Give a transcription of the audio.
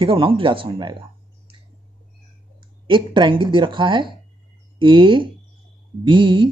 Figure बनाऊं तो ज़्यादा समझ में आएगा। एक ट्रायंगल दे रखा है A B।